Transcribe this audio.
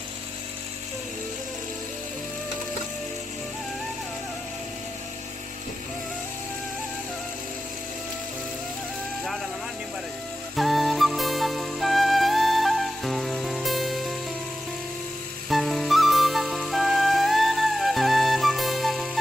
झाडाला मान निंबाराचे.